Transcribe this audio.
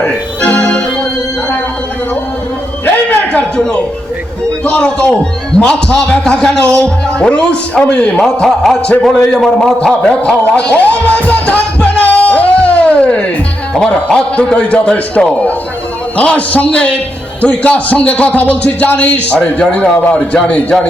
এই মেয়েটার জন্য তোর তো মাথা ব্যথা কেন? পুরুষ আমি, মাথা আছে বলেই আমার মাথা ব্যথা আছে। ও মাথা থাকবে না। এই, আমার হাত দুটোই যথেষ্ট। কার সঙ্গে তুই কার সঙ্গে কথা বলছিস জানিস? আরে জানি না আবার, জানি জানি।